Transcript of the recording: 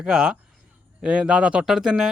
ദാദാ തൊട്ടടുത്ത് തന്നെ.